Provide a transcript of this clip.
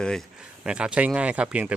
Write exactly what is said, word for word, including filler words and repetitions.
ยนะครับ ใช้ง่ายครับเพียงแต่